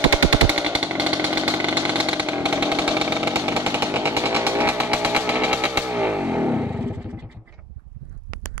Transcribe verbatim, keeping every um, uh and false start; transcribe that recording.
(no speech)